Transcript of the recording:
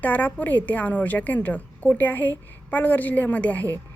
तारापूर येथे अणुऊर्जा केंद्र कोठे आहे? पालघर जिल्ह्यामध्ये आहे.